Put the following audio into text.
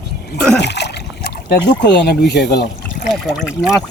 তা দুঃখজনক বিষয় গেলাম। মাছ।